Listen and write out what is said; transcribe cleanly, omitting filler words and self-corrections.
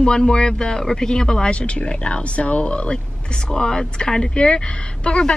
One more of the, we're picking up Elijah too right now. So like the squad's kind of here, but